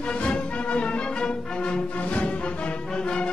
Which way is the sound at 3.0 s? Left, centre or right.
Left.